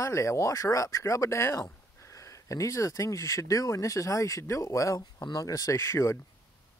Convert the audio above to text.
Out of there, wash her up, scrub her down. And these are the things you should do, and this is how you should do it. Well, I'm not going to say should.